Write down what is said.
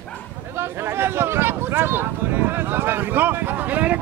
Έλα, μπράβο. Έλα, ρε.